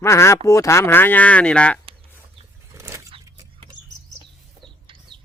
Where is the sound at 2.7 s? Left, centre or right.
Centre.